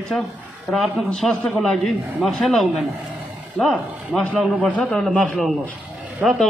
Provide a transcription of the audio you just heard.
र आफ्नो स्वास्थ्यको लागि मास्कै लगाउँदैन। ल, मास्क लगाउनुपर्छ, तपाईँले मास्क लगाउनुहोस् ल।